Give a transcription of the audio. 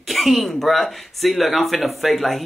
King, bruh. See, look, I'm finna fake like he